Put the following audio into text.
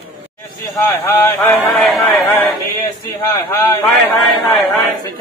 TSC hai hai. Hai hai hai hai. TSC hai hai. Hai hai hai hai.